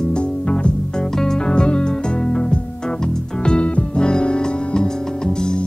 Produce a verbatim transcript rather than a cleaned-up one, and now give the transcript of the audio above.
(no speech)